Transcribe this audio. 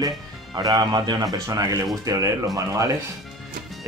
Habrá más de una persona que le guste leer los manuales.